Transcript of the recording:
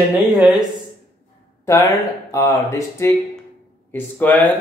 Chennai has turned a district square.